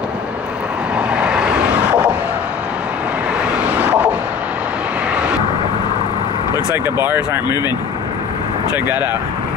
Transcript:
Looks like the bars aren't moving. Check that out.